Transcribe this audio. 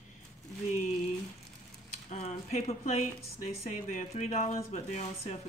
The paper plates, they say they're $3, but they're on sale for